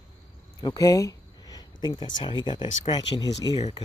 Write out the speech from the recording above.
Okay? I think that's how he got that scratch in his ear, because